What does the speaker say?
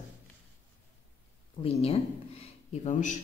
linha e vamos